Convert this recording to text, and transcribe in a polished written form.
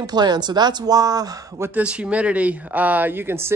Plan. So that's why with this humidity, you can see.